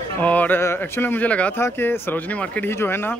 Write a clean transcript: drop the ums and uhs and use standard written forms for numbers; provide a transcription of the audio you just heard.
और एक्चुअली मुझे लगा था कि सरोजनी मार्केट ही जो है ना।